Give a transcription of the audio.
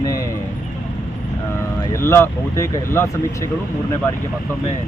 ಬಹುತೇಕ ಎಲ್ಲ ಸಮೀಕ್ಷೆಗಳು ಮೂರನೇ ಬಾರಿಗೆ ಮತ್ತೊಮ್ಮೆ.